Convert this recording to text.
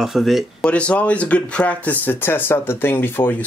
Off of it. But it's always a good practice to test out the thing before you